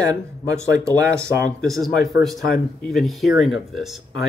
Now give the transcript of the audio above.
Much like the last song, this is my first time even hearing of this. I